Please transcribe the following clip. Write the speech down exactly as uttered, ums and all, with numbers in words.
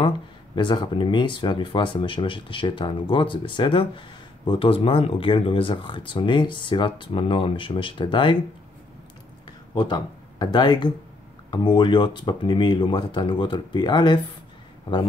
מזח הפנימי, ספינת מפרש המשמשת לשתי תענוגות, זה בסדר. באותו זמן עוגנת במזח החיצוני, סירת מנוע משמשת לדייג. עוד פעם, הדייג אמור להיות בפנימי לעומת התענוגות על פי א', אבל.